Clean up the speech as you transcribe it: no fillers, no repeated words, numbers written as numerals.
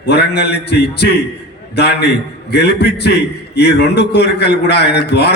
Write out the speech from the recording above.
వరంగల్ నుంచి ఇచ్చి దాన్ని గెలిపించి ఈ రెండు కోరికలు కూడా ఆయన ద్వారా.